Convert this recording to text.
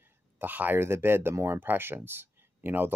The higher the bid, the more impressions. You know, the